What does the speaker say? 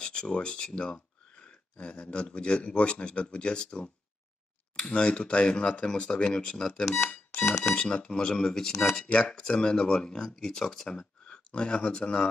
Czułość do 20, głośność do 20. No i tutaj na tym ustawieniu, czy na tym, czy na tym, czy na tym możemy wycinać jak chcemy do woli, nie? I co chcemy. No ja chodzę na